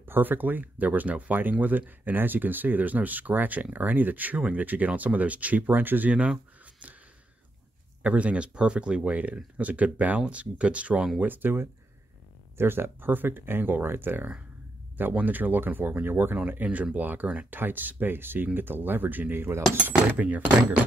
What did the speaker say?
Perfectly. There was no fighting with it, and as you can see, there's no scratching or any of the chewing that you get on some of those cheap wrenches, you know. Everything is perfectly weighted. There's a good balance, good strong width to it. There's that perfect angle right there. That one that you're looking for when you're working on an engine block or in a tight space so you can get the leverage you need without scraping your fingers.